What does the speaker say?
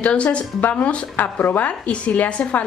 Entonces vamos a probar y si le hace falta.